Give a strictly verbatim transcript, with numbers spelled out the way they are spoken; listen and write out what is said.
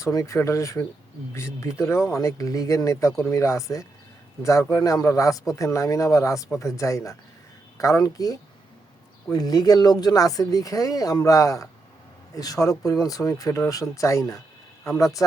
শ্রমিক ফেডারেশন ভিতরেও অনেক লীগের নেতাকর্মীরা আছে, যার কারণে আমরা রাজপথে নামি না বা রাজপথে যাই না। কারণ কি, ওই লীগের লোকজন আছে দেখেই আমরা এই সড়ক পরিবহন শ্রমিক ফেডারেশন চাই না। আমরা চাই।